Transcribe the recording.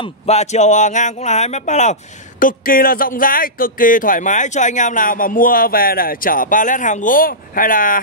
và chiều ngang cũng là 2m35. Cực kỳ là rộng rãi, cực kỳ thoải mái cho anh em nào mà mua về để chở pallet hàng gỗ hay là.